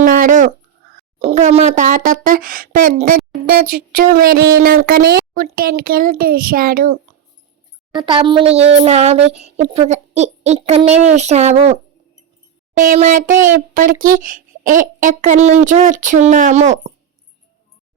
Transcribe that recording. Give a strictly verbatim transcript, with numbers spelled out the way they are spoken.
ఉన్నాడు. ఇంకా మా తాత పెద్ద పెద్ద చుట్టూ పెరిగినాకనే పుట్టెంటికలు తీశాడు. మా తమ్ముని నావి ఇప్పుడు ఇ- ఇక్కడనే తీసాము. మేమైతే ఇప్పటికీ ఎ- ఎక్కడి నుంచి వచ్చున్నాము.